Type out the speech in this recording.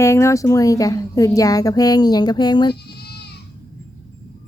งเนาะซุมื้อนี้ก็หืดยาก็แพงอีหยังก็แพงหมด